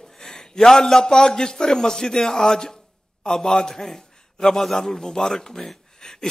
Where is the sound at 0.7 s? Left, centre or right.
Centre.